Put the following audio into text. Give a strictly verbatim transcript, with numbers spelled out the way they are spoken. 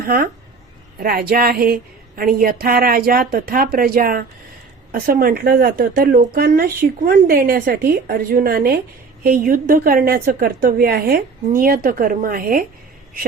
हा राजा आहे आणि यथा राजा तथा प्रजा असं म्हटलं जातं. तर लोकांना शिकवण देण्यासाठी अर्जुनाने हे युद्ध करण्याचं कर्तव्य आहे, नियत कर्म आहे.